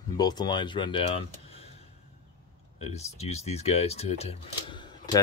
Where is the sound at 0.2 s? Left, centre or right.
Centre.